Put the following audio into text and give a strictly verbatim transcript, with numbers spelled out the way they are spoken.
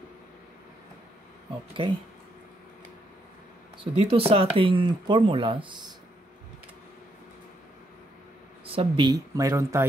Okay. So dito sa ating formulas, sa B, mayroon tayo.